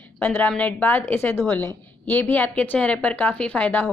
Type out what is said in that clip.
15 minute बाद इसे धो लें। ये भी आपके चेहरे पर काफ़ी फ़ायदा हो।